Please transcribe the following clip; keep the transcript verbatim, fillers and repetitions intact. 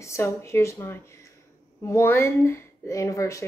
So here's my one anniversary.